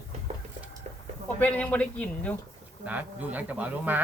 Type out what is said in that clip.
บ่เป็นยังบ่ได้กินอยู่ นะอยู่ยังจะบอกลงมา